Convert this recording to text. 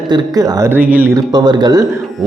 அருகில் இருப்பவர்கள்.